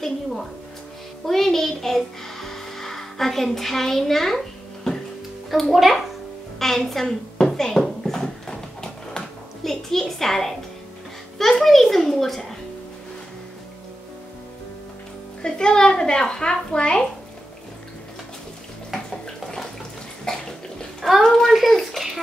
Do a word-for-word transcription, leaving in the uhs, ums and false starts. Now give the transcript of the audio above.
Thing you want. All you need is a container, a water, and some things. Let's get started. First we need some water. So fill it up about halfway. I want his